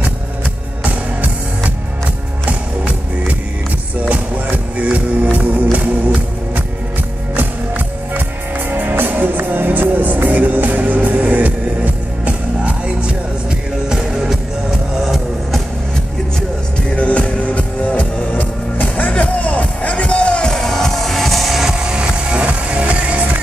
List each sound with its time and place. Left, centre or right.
0.8 s music: right
13.8 s music: centre
16.9 s music: left; by 21.9 s centre
21.9 s music: right